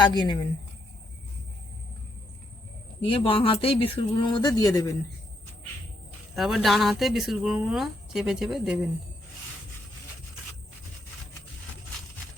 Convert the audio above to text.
লাগিয়ে নেবেন। নিয়ে বাঁ হাতেই বিস্কুটগুলোর মধ্যে দিয়ে দেবেন। তারপর ডান হাতে বিস্কুটগুলো চেপে চেপে দেবেন।